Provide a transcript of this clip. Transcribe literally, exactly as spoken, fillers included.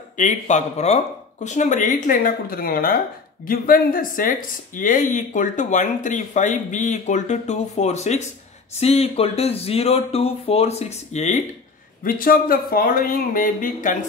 Eight பார்க்க போகிறோம். Question number எயிட்டில் என்ன கொடுத்துருக்காங்கன்னா, given the sets A equal to one three five, B equal to two four six, C equal to zero two four six eight, which of the following may be considered?